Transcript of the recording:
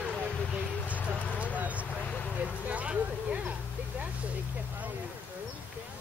Remember they used to tell me last spring. Get moving, yeah, exactly. They kept telling me, move down.